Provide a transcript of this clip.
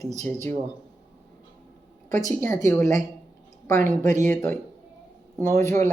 છે, જુઓ. પછી ક્યાંથી ઓલાય? પાણી ભરીએ તોય નો જ.